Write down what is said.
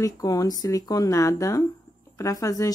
Silicone, siliconada, para fazer.